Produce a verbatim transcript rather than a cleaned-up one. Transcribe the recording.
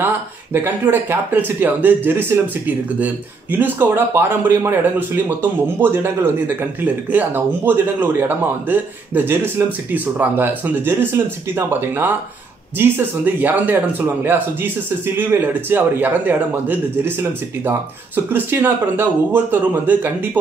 இந்த கண்ட்ரியோட கேபிட்டல் சிட்டியா வந்து Jerusalem city இருக்குது. யுனெஸ்கோவோட பாரம்பரியமான இடங்கள் சொல்லி மொத்தம் ஒன்பது இடங்கள் வந்து இந்த கண்ட்ரில இருக்கு. அந்த ஒன்பது இடங்கள் ஒரு இடமா வந்து இந்த ஜெருசலம் சிட்டி சொல்றாங்க. ஸோ இந்த ஜெருசலம் சிட்டி தான் பாத்தீங்கன்னா ஜீசஸ் வந்து இறந்த இடம்னு சொல்லுவாங்க இல்லையா? ஸோ ஜீசஸ் சிலுவையில் அடிச்சு அவர் இறந்த இடம் வந்து இந்த ஜெருசலம் சிட்டி தான். ஸோ கிறிஸ்டியனா பிறந்த ஒவ்வொருத்தரும் வந்து கண்டிப்பா.